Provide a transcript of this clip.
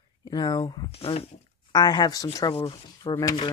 You know, I have some trouble remembering.